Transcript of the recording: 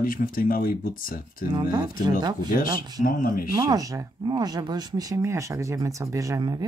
W tej małej budce, w tym lotku, wiesz? Dobrze. No, na mieście. Może, bo już mi się miesza, gdzie my co bierzemy, wiesz?